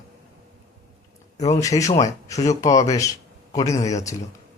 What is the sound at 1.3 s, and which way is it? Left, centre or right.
Speech, left.